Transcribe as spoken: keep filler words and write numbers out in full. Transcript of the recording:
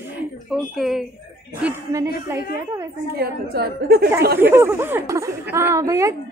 Okay, मैंने reply किया था वैसे? किया था चार। Thank you. हाँ भैया।